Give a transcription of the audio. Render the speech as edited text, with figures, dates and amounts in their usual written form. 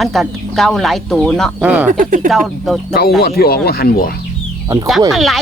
มันก็เก่าหลายตัวเนาะ เออ จักสิเก่าตัว เก้างวดที่ออกว่าหันบ่ อันคุ้ย จักมันหลา